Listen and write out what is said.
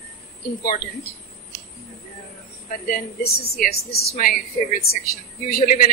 important. But then this is, yes, this is my favorite section. Usually when